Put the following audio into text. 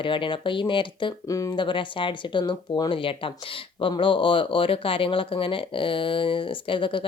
പരിപാടിയാണ്. അപ്പോൾ ഈ നേരത്ത് എന്താ പറയുക, ചായ അടിച്ചിട്ടൊന്നും പോകണില്ല കേട്ടോ. അപ്പോൾ നമ്മൾ ഓരോ കാര്യങ്ങളൊക്കെ ഇങ്ങനെ ഇതൊക്കെ.